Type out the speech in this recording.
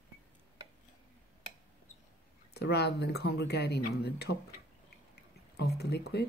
So rather than congregating on the top of the liquid,